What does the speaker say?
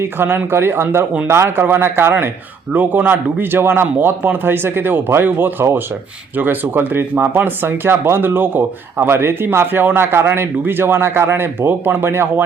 ખનન કરી અંદર ઊંડાણ કરવાના કારણે લોકોના ડૂબી જવાના મોત પણ થઈ શકે તેવો ભય ઊભો થયો છે. જોકે શુકલતીર્થમાં પણ સંખ્યાબંધ લોકો આવા રેતી માફિયાઓના કારણે ડૂબી જવાના કારણે ભોગ પણ બન્યા હોવાની.